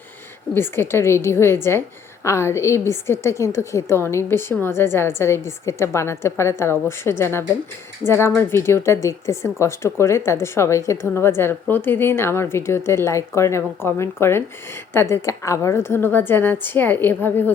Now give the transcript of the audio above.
বিস্কিটটা ready হয়ে যায়। আর এই বিস্কিটটা কিন্তু খেতে অনেক বেশি মজা। যারা যারা এই বিস্কিটটা বানাতে পারে তারা অবশ্যই জানাবেন। যারা আমার ভিডিওটা দেখতেছেন কষ্ট করে তাদের সবাইকে ধন্যবাদ। যারা প্রতিদিন আমার ভিডিওতে লাইক করেন এবং কমেন্ট করেন তাদেরকে আবারও ধন্যবাদ জানাচ্ছি। আর এভাবে।